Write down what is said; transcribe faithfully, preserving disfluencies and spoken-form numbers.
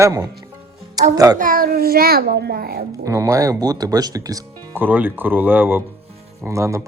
А Так. вона рожева має бути. Ну, має бути, бачите, якийсь король і королева. Вона,